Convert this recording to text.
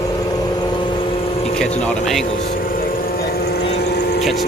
He catching all them angles. Catching.